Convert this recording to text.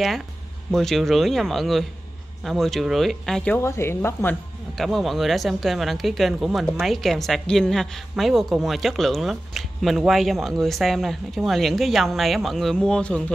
Giá 10,5 triệu nha mọi người. 10,5 triệu. Ai chốt có thì inbox mình. Cảm ơn mọi người đã xem kênh và đăng ký kênh của mình. Máy kèm sạc zin ha, máy vô cùng chất lượng lắm. Mình quay cho mọi người xem nè. Nói chung là những cái dòng này á, mọi người mua thường thường.